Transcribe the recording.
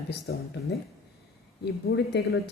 కనిపిస్తూ ఉంటుంది. ఈ బూడిద తెగులు.